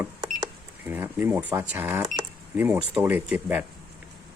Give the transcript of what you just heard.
เห็นนะครับนี่โหมด fast charge นี่โหมด storage เก็บแบต